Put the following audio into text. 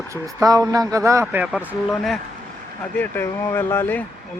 చూస్తూ ఉన్నాం కదా పేపర్స్లోనే, అది టైము వెళ్ళాలి.